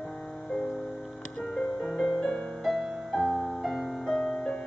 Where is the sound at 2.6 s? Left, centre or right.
Centre.